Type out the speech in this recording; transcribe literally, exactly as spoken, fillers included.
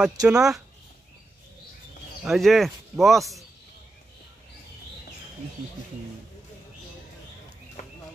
পাচ্ছ না? এই যে বস।